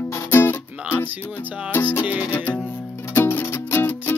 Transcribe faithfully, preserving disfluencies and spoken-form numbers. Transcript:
Am I too intoxicated to